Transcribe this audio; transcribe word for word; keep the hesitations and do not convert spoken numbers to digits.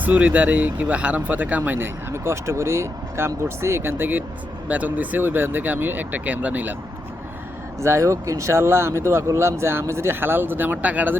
চুরিদারি কিংবা হারাম পথে কামাই নাই, আমি কষ্ট করে কাম করছি, এখান থেকে বেতন দিছে, ওই বেতন থেকে আমি একটা ক্যামেরা নিলাম। যাই হোক, ইনশাআল্লাহ আমি দোয়া করলাম যে আমি যদি হালাল, যদি আমার টাকাটা যদি।